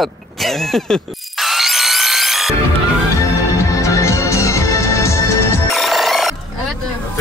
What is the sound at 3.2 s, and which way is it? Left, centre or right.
Music, left.